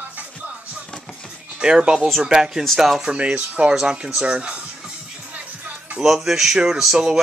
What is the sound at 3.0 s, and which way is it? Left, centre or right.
Speech, right.